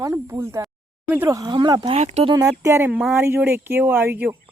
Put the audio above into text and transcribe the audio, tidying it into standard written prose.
ભૂલતા. મિત્રો, હમણાં ભાગતો હતો ને અત્યારે મારી જોડે કેવો આવી ગયો.